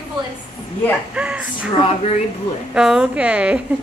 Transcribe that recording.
Bliss. Yeah, strawberry bliss. Okay.